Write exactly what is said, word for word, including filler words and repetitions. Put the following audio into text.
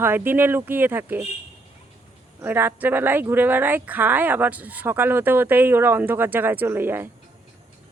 হয়, দিনে লুকিয়ে থাকে, ওই রাত্রেবেলায় ঘুরে বেড়ায়, খায়, আবার সকাল হতে হতেই ওরা অন্ধকার জায়গায় চলে যায়।